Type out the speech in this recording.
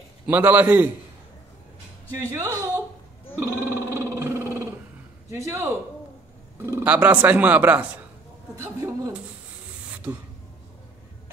Manda ela rir. Juju! Juju! Abraça a irmã, abraça. Tu tá filmando. Tu.